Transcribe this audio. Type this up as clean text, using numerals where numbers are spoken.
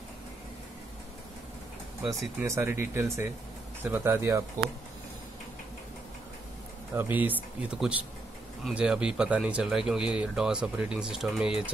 बस इतने सारे डिटेल्स है, इसे बता दिया आपको। अभी ये तो कुछ मुझे अभी पता नहीं चल रहा है क्योंकि DOS operating system में ये।